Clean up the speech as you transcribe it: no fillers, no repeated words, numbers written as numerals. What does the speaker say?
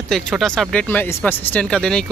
तो एक छोटा सा अपडेट मैं इस बस स्टैंड का देने की।